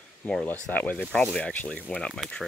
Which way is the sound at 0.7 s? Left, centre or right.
Centre.